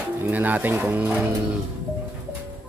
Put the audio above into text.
Tingnan natin kung